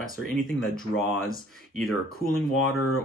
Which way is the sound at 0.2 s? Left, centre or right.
Centre.